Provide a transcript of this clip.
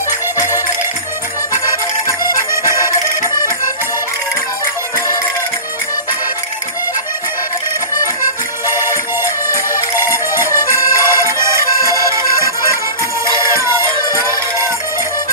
(no speech)